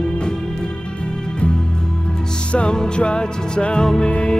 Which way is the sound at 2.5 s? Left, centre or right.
Left.